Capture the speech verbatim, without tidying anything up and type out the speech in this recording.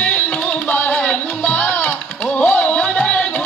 लुम्बा रे लुम्बा ओ।